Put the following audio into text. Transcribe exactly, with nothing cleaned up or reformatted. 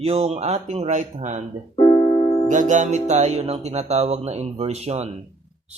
Yung ating right hand, gagamit tayo ng tinatawag na inversion.